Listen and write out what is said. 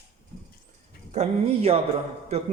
Кам'яні ядра.